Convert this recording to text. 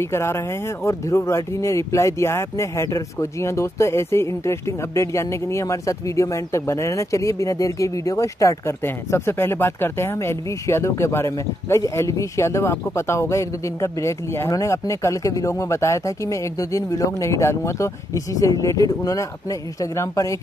करा रहे हैं और ध्रुव राठी ने रिप्लाई दिया है अपने हेटर्स को। जी हाँ दोस्तों, ऐसे ही इंटरेस्टिंग अपडेट जानने के लिए हमारे साथ वीडियो में एंड तक बने रहना। चलिए बिना देर के वीडियो को स्टार्ट करते हैं। सबसे पहले बात करते हैं हम एलविश यादव के बारे में। गाइस, एलविश यादव आपको पता होगा एक दो दिन का ब्रेक लिया है। उन्होंने अपने कल के व्लॉग में बताया था कि मैं एक दो दिन व्लॉग नहीं डालूंगा, तो इसी से रिलेटेड उन्होंने अपने इंस्टाग्राम पर एक